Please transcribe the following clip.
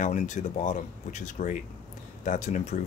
Down into the bottom, which is great. That's an improvement.